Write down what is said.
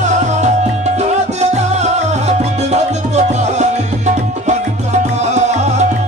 कादरा कुदरत तो बारी हर कमाल।